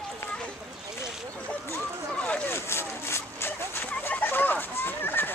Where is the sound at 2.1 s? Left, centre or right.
Left.